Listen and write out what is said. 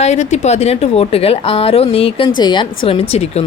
1018 വോട്ടുകൾ ആരോ നീക്കം ചെയ്യാൻ ശ്രമിച്ചിരിക്കുന്നു.